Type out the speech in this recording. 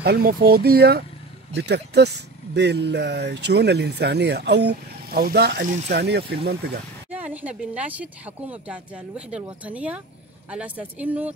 المفوضية بتختص بالشؤون الإنسانية أو أوضاع الإنسانية في المنطقة. يعني احنا بنناشد حكومة بتاعت الوحدة الوطنية على أساس إنه.